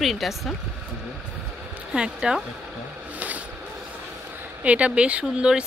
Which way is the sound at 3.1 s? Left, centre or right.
Right.